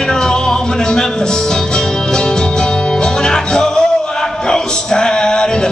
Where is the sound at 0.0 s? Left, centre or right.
Centre.